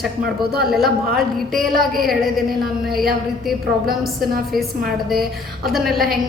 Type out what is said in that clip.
Check ಮಾಡ್ಬೋದು. ಅಲ್ಲೆಲ್ಲ ಭಾಳ ಡೀಟೇಲಾಗಿ ಹೇಳಿದ್ದೀನಿ ನಾನು ಯಾವ ರೀತಿ ಪ್ರಾಬ್ಲಮ್ಸನ್ನ ಫೇಸ್ ಮಾಡಿದೆ, ಅದನ್ನೆಲ್ಲ ಹೆಂಗೆ.